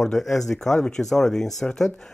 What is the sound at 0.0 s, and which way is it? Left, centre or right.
Speech, centre.